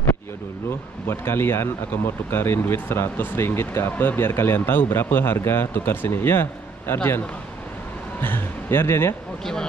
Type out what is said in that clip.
Video dulu buat kalian, aku mau tukarin duit 100 ringgit ke apa biar kalian tahu berapa harga tukar sini. Ya, Ardian. Ya, Ardian ya. Oke, Bang.